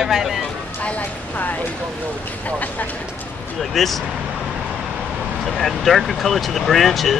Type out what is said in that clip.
By then. I like pie. Like this. So add darker color to the branches.